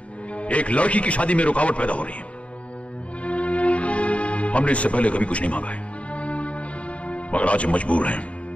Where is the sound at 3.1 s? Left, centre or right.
Left.